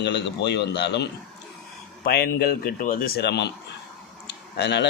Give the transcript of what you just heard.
போய் வந்தாலும் பயன்கள் கிட்டுவது சிரமம். அதனால்.